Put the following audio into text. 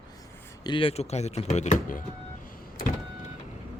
1열 쪽 카에서 좀 보여드릴게요.